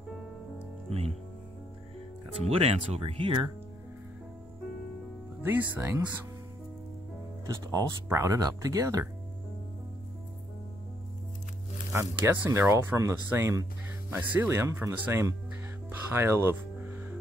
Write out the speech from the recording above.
I mean, got some wood ants over here. But these things just all sprouted up together. I'm guessing they're all from the same mycelium, from the same pile of